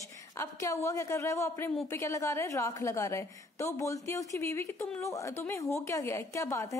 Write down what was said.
अब क्या हुआ, क्या कर रहा है वो, अपने मुंह पे क्या लगा रहा है, राख लगा रहा है। तो बोलती है उसकी बीवी कि तुम लोग, तुम्हें हो क्या गया है, क्या बात है।